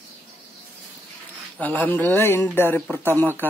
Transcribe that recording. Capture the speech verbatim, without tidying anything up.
Alhamdulillah, ini dari pertama kali.